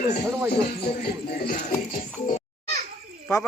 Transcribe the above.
પાપા.